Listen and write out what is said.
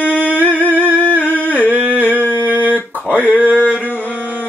帰る。